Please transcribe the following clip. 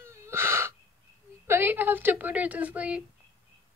We might have to put her to sleep.